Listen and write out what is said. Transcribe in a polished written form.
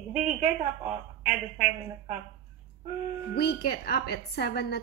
We get up at 7 o'clock. We get up at 7.